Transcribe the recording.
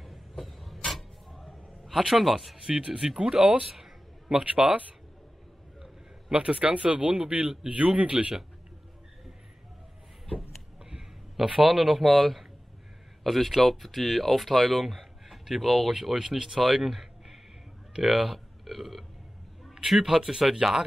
Hat schon was. Sieht gut aus, macht Spaß, macht das ganze Wohnmobil jugendlicher. Nach vorne nochmal. Also ich glaube, die Aufteilung, die brauche ich euch nicht zeigen. Der Typ hat sich seit Jahren